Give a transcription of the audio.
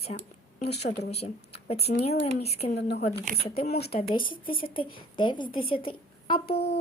Ну що, друзі, оцінили мій скін від 1 до 10, можете 10 з 10, 9 з 10 або.